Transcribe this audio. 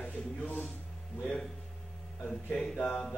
I can use, we have Al-Qaeda.